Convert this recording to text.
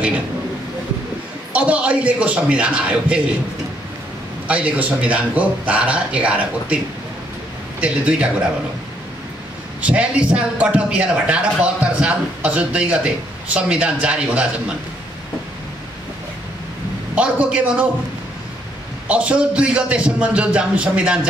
अब अहिलेको संविधान आयो फेरि। अहिलेको संविधानको धारा 11 को 3, त्यसले दुईटा कुरा भनौँ। 46 साल cut off year हटाएर 72 साल असोज 2 गते संविधान जारी हुँदासम्म। अर्को के भनौँ, असोज 2 गतेसम्म जो संविधान।